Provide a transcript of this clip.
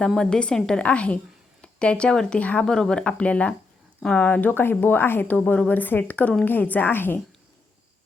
मध्ये सेंटर आहे त्याच्यावरती हा बरोबर आपल्याला जो काही बो आहे तो बरोबर सेट करून घ्यायचा आहे.